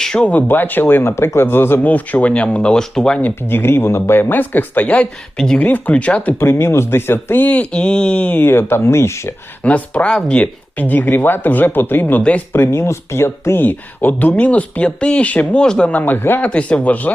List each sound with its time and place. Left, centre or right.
0.0 s speech: centre
3.4 s speech: left; by 6.3 s centre
6.4 s speech: left
8.4 s speech: left
9.6 s speech: centre
12.5 s speech: left
16.5 s speech: centre